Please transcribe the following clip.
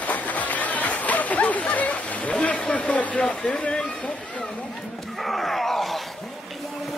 Nästa startkraft, det är Race.